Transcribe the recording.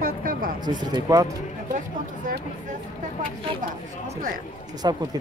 234 cavalos. 234? É 2.0 com 234 cavalos, completo. Você sabe quanto que